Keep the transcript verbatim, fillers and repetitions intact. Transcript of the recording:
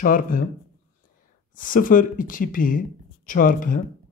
Çarpı sıfır iki pi çarpı.